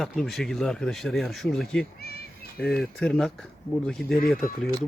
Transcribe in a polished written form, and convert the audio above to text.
Taklı bir şekilde arkadaşlar, yani şuradaki tırnak buradaki deliğe takılıyordu.